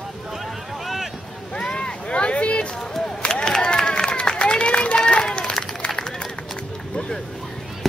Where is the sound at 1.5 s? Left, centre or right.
Left.